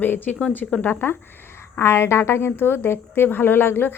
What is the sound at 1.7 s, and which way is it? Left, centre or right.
A woman's voice, left.